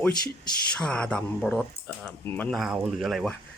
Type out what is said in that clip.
โออิชิชาดำรสมะนาวหรืออะไรวะ